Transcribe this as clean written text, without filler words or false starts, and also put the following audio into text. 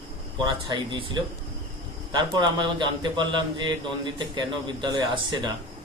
পড়া ছাড়িয়ে দিয়েছিল। তারপর আমরা যখন জানতে পারলাম যে নন্দিতা কেন বিদ্যালয়ে আসছে না।